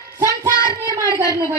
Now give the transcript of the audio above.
संसार निर्माण गर्नुभयो।